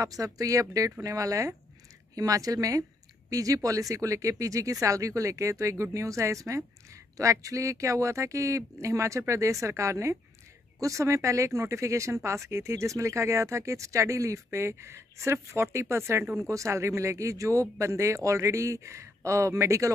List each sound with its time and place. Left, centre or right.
0.0 s speech: right